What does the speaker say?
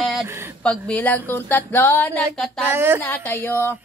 Pagbilang kong tatlo, nakatago na kayo.